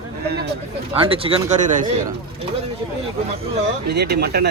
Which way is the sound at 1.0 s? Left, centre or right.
Centre.